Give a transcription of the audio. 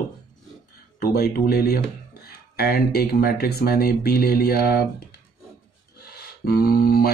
2 by 2 ले लिया। And एक मैट्रिक्स मैंने बी ले लिया।